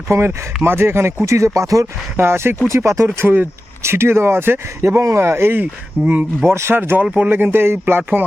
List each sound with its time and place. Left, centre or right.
0.3 s speech: right
2.1 s speech: right
2.6 s speech: right
6.0 s speech: right
6.5 s speech: right